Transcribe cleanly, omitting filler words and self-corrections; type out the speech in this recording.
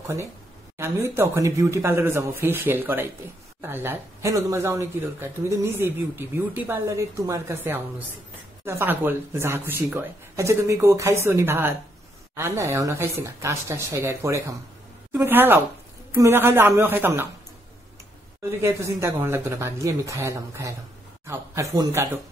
ওখানে আমি তো ওখানে বিউটি পার্লারে যাবো ফেসিয়াল করাইতে। পার্লার? হেন তোমার যাওনি কি দরকার? তুমি তো নিজেই বিউটি, বিউটি পার্লারে তোমার কাছে আউন উচিত। না, পাগল, যা খুশি কয়। আচ্ছা, তুমি কও, খাইছো নি ভাত? আর না, এখনো খাইছি না, কাজ টাজ সাইরার পরে খাম। তুমি খাইলাও, তুমি না খাইলে আমিও খাইতাম না। ওদিকে এত চিন্তা করার লাগতো না, পাগলি, আমি খাইলাম, খাইলাম। খাও আর ফোন কাটো।